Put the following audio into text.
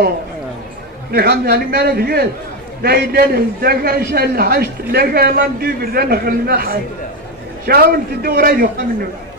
Nniɣ-am yeɛni ma ra tgit? La illa nhezza ka ca n lḥaǧt, tella ka, yallah neddu iberdan ɣer lmaḥal. Cawen teddu ɣer ayt uxxam-nnun.